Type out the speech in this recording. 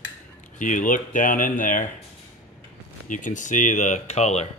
If you look down in there, you can see the color.